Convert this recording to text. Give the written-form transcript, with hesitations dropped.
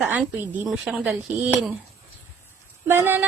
Saan pwede mo siyang dalhin. Banana.